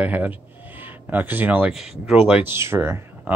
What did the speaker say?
I had, because you know, like grow lights for